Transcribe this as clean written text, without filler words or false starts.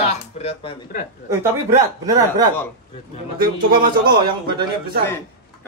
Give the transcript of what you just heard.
Berat banget. Berat. Tapi berat, beneran berat. Coba Mas Joko yang badannya besar.